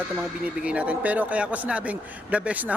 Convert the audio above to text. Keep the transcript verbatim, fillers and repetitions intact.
Ng mga binibigay natin. Pero kaya ako sinabing the best.